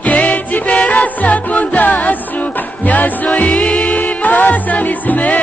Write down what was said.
Κι έτσι πέρασα κοντά σου μια ζωή βασανισμένη.